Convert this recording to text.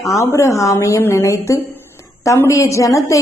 ஆபிரகாமையும் நினைத்து தம்முடைய ஜனத்தை.